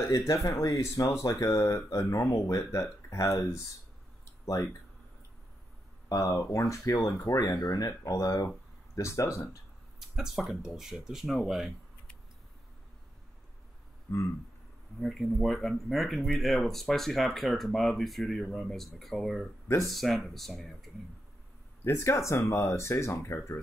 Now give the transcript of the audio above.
It definitely smells like a normal wit that has like orange peel and coriander in it, although this doesn't. That's fucking bullshit. There's no way. American wheat ale with spicy hop character, mildly fruity aromas, and the color and scent of a sunny afternoon. It's got some saison character.